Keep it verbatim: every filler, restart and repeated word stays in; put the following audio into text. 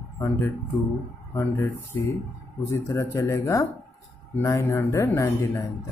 hundred two, hundred three, उसी तरह चलेगा nine hundred ninety nine तक।